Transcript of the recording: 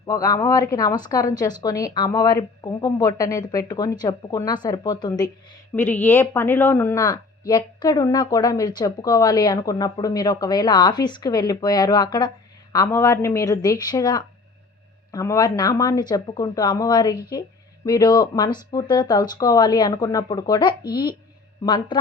ఒక అమ్మవారికి నమస్కారం చేసుకొని అమ్మవారి కుంకుమ బొట్టు అనేది పెట్టుకొని చెప్పుకున్నా సరిపోతుంది. మీరు ఏ పనిలోనున్నా ఎక్కడున్నా కూడా మీరు చెప్పుకోవాలి అనుకున్నప్పుడు, మీరు ఒకవేళ ఆఫీస్కి వెళ్ళిపోయారు, అక్కడ అమ్మవారిని మీరు దీక్షగా అమ్మవారి నామాన్ని చెప్పుకుంటూ అమ్మవారికి మీరు మనస్ఫూర్తిగా తలుచుకోవాలి అనుకున్నప్పుడు కూడా ఈ మంత్ర.